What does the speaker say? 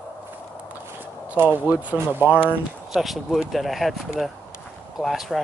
It's all wood from the barn. It's actually wood that I had for the glass rack.